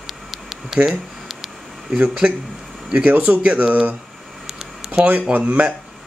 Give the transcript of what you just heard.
Okay, if you click, you can also get a point on map.